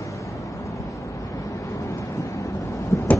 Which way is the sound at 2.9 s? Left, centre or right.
Left.